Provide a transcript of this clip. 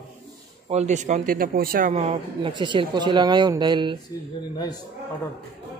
All discounted na po siya. Nagsisale po sila ngayon dahil Very nice order.